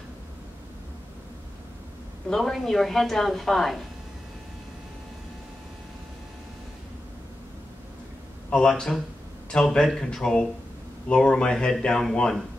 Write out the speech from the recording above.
Lowering your head down 5. Alexa, tell bed control, lower my head down 1.